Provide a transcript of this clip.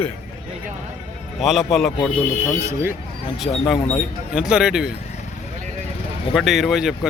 పాల పళ్ళ కోడిదూళ్ళు ఫ్రెండ్స్, ఇవి మంచి అందంగా ఉన్నాయి. ఎంత రేట్ ఇవి? 1.20 చెప్పుకొని.